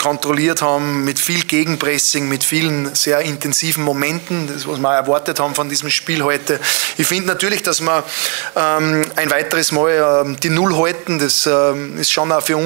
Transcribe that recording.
Kontrolliert haben, mit viel Gegenpressing, mit vielen sehr intensiven Momenten, das, was wir erwartet haben von diesem Spiel heute. Ich finde natürlich, dass wir ein weiteres Mal die Null halten, das ist schon auch für uns.